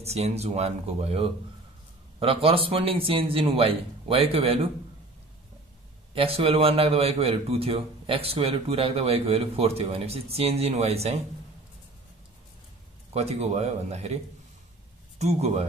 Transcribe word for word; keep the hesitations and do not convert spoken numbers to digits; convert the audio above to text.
Change वानको भयो। र corresponding change in why, Vaiko value एक्सको value one राख्दा Vaiko value to थियो, एक्सको value to राख्दा वाइको भ्यालु फोर थियो भनेपछि change in why चाहिँ कतिको भयो भन्दाखेरि टूको भयो।